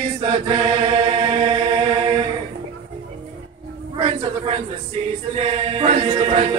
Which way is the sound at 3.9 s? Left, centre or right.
Right.